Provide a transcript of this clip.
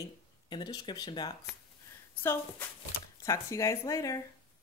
In the description box. So, talk to you guys later.